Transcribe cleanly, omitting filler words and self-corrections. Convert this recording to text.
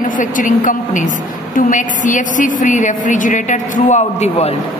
Manufacturing companies to make CFC free refrigerator throughout the world.